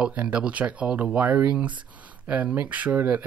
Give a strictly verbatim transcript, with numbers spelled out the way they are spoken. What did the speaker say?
And double check all the wirings and make sure that